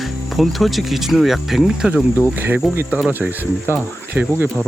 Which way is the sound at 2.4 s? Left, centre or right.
Right.